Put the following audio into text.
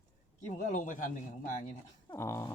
กี้ผมก็ลงไปคันหนึ่งผมมาอย่างนี้เนี่ย อ๋อ